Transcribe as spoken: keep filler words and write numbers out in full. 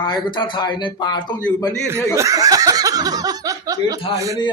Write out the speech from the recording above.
ถ่ายก็ถ้าถ่ายในป่าต้องอยู่มานี่เนี่ย ยืนถ่ายมานี่.